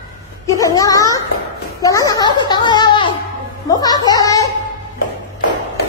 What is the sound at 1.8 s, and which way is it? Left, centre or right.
A child's voice, centre.